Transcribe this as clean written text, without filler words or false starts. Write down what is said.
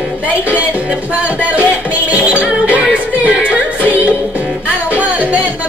Facing the problem that'll get me. I don't wanna spend no time, see. I don't wanna spend no